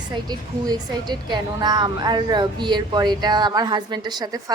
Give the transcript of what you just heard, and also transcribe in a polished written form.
Excited, খুব excited, কেননা আমার বিয়ের পর এটা আমার হাজব্যান্ডের সাথে।